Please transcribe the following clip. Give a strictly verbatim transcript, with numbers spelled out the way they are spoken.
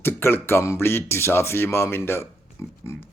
സ്വത്തുക്കൾ കംപ്ലീറ്റ് ഷാഫി ഇമാമിന്റെ.